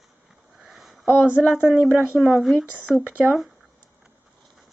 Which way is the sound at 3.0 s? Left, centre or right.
Right.